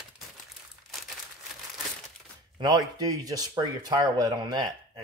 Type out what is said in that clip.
And all you do, you just spray your tire wet on that.